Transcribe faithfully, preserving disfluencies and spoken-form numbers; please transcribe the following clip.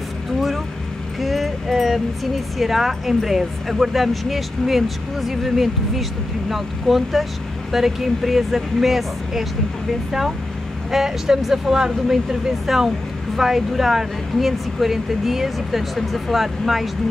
Futuro que um, se iniciará em breve. Aguardamos neste momento exclusivamente o visto do Tribunal de Contas para que a empresa comece esta intervenção. Uh, estamos a falar de uma intervenção que vai durar quinhentos e quarenta dias e, portanto, estamos a falar de mais de um